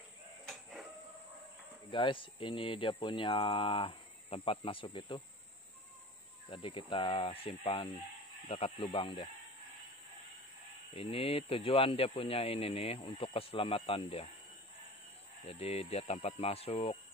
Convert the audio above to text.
Guys, ini dia punya tempat masuk itu. Jadi kita simpan dekat lubang dia. Ini tujuan dia punya ini nih untuk keselamatan dia. Jadi dia tempat masuk.